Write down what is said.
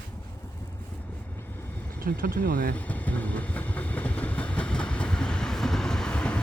천천히, 천천히 오네.